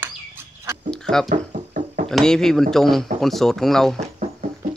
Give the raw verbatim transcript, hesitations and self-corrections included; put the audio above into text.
ครับ ตอนนี้พี่บรรจงคนโสดของเรา